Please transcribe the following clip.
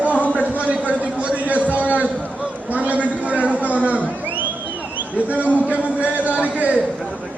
మోహం పెట్టుకొని ఇక్కడి నుంచి పోటీ చేస్తా ఉన్నాడు. పార్లమెంట్ కూడా అడుగుతా ఉన్నాను, ఇతను ముఖ్యమంత్రి అయ్యేదానికి.